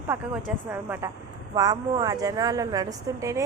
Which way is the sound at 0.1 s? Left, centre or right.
Centre.